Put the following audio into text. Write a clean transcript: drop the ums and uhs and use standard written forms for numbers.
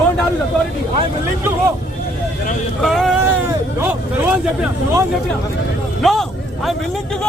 Don't have this authority. I am willing to go. No, no అని చెప్పిన, no అని చెప్పిన. No, I'm willing to go.